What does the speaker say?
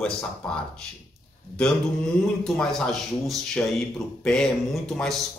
Essa parte, dando muito mais ajuste aí para o pé, muito mais